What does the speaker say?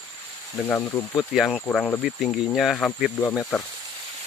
Dengan rumput yang kurang lebih tingginya hampir 2 meter.